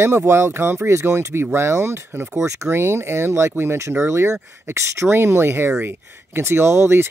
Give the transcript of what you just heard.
Stem of wild comfrey is going to be round and of course green, and like we mentioned earlier, extremely hairy. You can see all these